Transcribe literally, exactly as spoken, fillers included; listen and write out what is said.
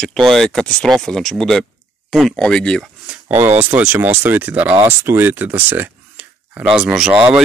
To je katastrofa, znači bude pun ovih gljiva. Ove ostale ćemo ostaviti da rastu, vidite da se razmnožavaju.